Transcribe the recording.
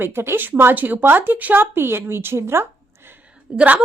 ವೆಂಕಟೇಶ್, ಮಾಜಿ ಉಪಾಧ್ಯಕ್ಷ ಪಿಎನ್ ವಿಜೇಂದ್ರ, ಗ್ರಾಮ.